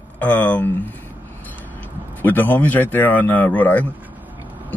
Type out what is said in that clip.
With the homies right there on Rhode Island.